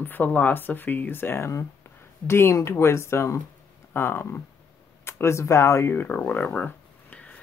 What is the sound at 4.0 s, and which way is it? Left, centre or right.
Speech, left.